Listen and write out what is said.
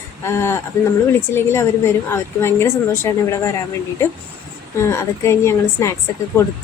അപ്പം നമ്മൾ വിളിച്ചില്ലെങ്കിൽ അവർ വരും. അവർക്ക് ഭയങ്കര സന്തോഷമാണ് ഇവിടെ വരാൻ വേണ്ടിയിട്ട്. അതൊക്കെ കഴിഞ്ഞ് ഞങ്ങൾ സ്നാക്സൊക്കെ കൊടുത്തു.